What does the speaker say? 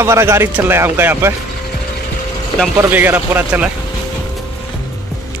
बड़ा गाड़ी चल रहा है हमका यहाँ पे, डंपर वगैरह पूरा चला है।